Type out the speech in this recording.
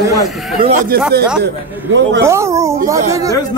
Remember I just said that. One room, my nigga.